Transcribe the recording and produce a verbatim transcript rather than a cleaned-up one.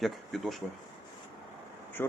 Як підошва.